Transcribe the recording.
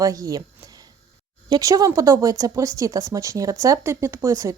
Ваги. Якщо вам подобаються прості та смачні рецепти, підписуйтесь.